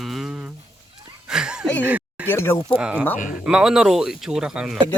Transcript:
Ay, gaeupok imaw. Mauno ro itsura karon, no?